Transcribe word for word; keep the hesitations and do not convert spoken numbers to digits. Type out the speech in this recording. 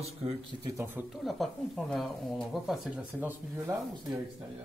Que, qui était en photo, là par contre, on n'en voit pas. C'est dans ce milieu-là ou c'est à l'extérieur?